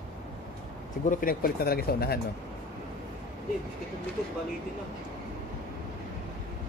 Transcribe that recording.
Siguro pinagpalit na talaga sa unahan, no? Hindi, biskit ng likod, palitin na.